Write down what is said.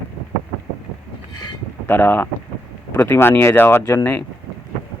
তারা প্রতিমা নিয়ে যাওয়ার জন্যে।